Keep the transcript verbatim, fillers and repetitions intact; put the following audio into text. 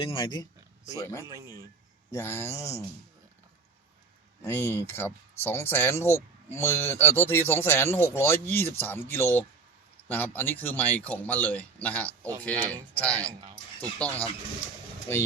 เด้งใหม่ดิ สวยไหม ไม่มี ยัง นี่ครับสองแสนหกหมื่นเออโทษทีสองแสนหกร้อยยี่สิบสามกิโลนะครับ อันนี้คือไมค์ของมันเลยนะฮะ โอเค ใช่ ของเรา ถูกต้องครับ นี่